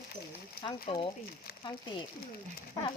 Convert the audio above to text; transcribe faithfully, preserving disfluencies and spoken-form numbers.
ข้างโตข้างตี ป้า